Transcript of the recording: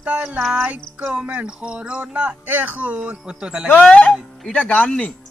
তাই like comment করো না এখন। ও তো তাহলে। ইটা গান নি?